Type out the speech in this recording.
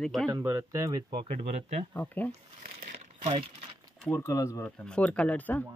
Button ಬರುತ್ತೆ, with packet ಬರುತ್ತೆ. 5 4 colours ಬರುತ್ತೆ. 4 ಕಲರ್ಸ್.